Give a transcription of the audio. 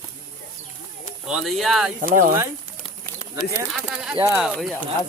Hello. ইয়া, ওই।